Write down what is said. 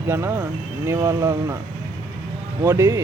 ఘన నివాళులర్పణ. మోడీ.